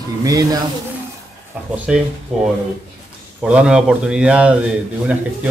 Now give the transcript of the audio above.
Jimena, a José, por darnos la oportunidad de una gestión.